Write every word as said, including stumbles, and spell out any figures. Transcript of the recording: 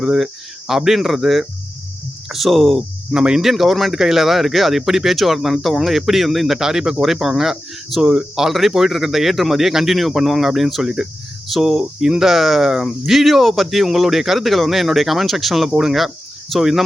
அப்படின்றது ஸோ நம்ம Indian government கையில் தான் இருக்குது. அது எப்படி பேச்சுவார்த்தை நடத்துவாங்க, எப்படி வந்து இந்த டாரிஃபை குறைப்பாங்க, ஸோ ஆல்ரெடி போயிட்டு இருக்கிற ஏற்றுமதியை கண்டினியூ பண்ணுவாங்க அப்படின்னு சொல்லிட்டு. ஸோ இந்த வீடியோவை பற்றி உங்களுடைய கருத்துக்களை வந்து என்னுடைய கமெண்ட் செக்ஷனில் போடுங்க. ஸோ இந்த.